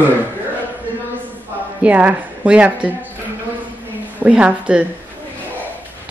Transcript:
Yeah, we have to.